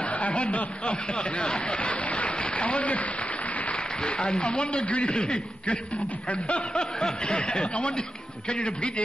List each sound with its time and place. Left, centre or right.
0.0 s a man's voice: left
6.2 s snicker: left